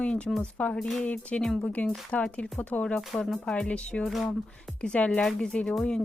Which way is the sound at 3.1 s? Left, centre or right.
Left.